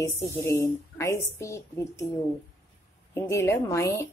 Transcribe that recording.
பேசுகிறேன். I speak with you. ஹிந்தியில் my.